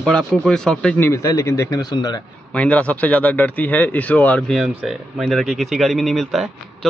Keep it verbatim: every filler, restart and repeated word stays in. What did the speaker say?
पर आपको कोई सॉफ्ट टच नहीं मिलता है, लेकिन देखने में सुंदर है। महिंद्रा सबसे ज़्यादा डरती है इस O R V M से, महिंद्रा की किसी गाड़ी में नहीं मिलता है। चलो।